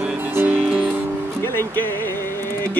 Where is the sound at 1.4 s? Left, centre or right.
Left.